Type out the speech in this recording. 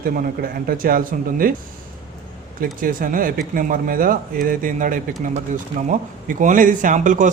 అయితే మనం ఇక్కడ ఎంటర్ చేయాల్సి ఉంటుంది. క్లిక్ చేశాను. ఎపిక్ నెంబర్ మీద ఏదైతే ఇందాక ఎపిక్ నెంబర్ చూసుకున్నామో, మీకు ఓన్లీ ఇది శాంపుల్ కోసం.